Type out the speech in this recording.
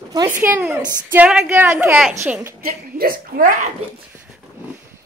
My skin still not good on catching. Just grab it.